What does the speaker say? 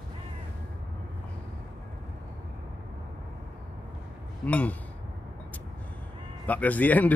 That is the end